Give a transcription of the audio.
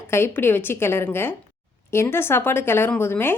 கைப்பிடியை வச்சு கிளறுங்க. எந்த சாப்பாடு கிளறும் போதுமே.